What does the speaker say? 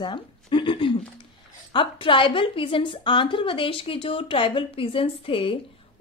अब tribal peasants, Andhra Pradesh के जो ट्राइबल पीजेंट्स थे।